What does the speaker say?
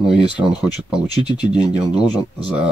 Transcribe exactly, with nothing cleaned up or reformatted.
Но если он хочет получить эти деньги, он должен за